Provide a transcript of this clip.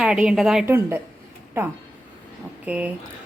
Add ചെയ്യേണ്ടതായിട്ടുണ്ട് കേട്ടോ. Okay.